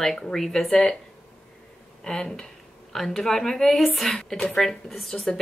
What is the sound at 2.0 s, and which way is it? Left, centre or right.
Speech, centre.